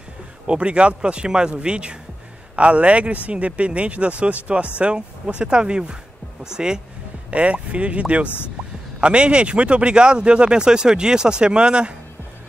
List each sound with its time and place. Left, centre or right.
0.5 s speech: right
7.2 s speech: right